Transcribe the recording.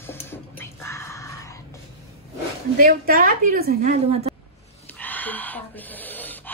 अन्त एउटा पिरो छैन आलुमा त।